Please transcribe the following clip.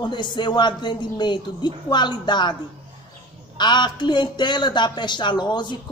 Fornecer um atendimento de qualidade à clientela da Pestalozzi.